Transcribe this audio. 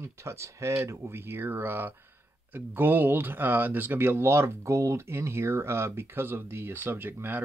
Tut's head over here, gold, and there's going to be a lot of gold in here because of the subject matter.